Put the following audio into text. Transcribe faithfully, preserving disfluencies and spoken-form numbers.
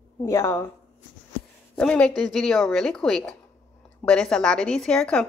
Y'all, let me make this video really quick, but it's a lot of these hair companies.